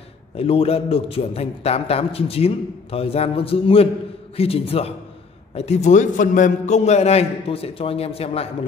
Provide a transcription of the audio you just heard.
Đấy, lô đã được chuyển thành 8899, thời gian vẫn giữ nguyên khi chỉnh sửa. Đấy, thì với phần mềm công nghệ này tôi sẽ cho anh em xem lại một.